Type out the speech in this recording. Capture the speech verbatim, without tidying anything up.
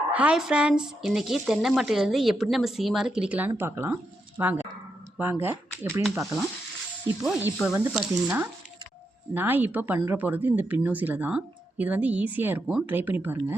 Hi friends, இன்றைக்கி தென்னை மட்டையிலேருந்து எப்படி நம்ம சீமாறு கிழிக்கலான்னு பார்க்கலாம். வாங்க வாங்க எப்படின்னு பார்க்கலாம். இப்போது இப்போ வந்து பார்த்திங்கன்னா நான் இப்போ பண்ணுற போகிறது இந்த பின்னூசியில் தான். இது வந்து ஈஸியாக இருக்கும், ட்ரை பண்ணி பாருங்கள்.